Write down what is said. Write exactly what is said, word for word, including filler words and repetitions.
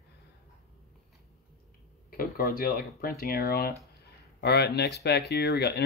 Code card's got like a printing error on it. All right, next pack here, we got